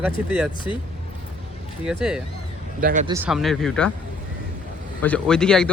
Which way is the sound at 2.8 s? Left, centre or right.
Right.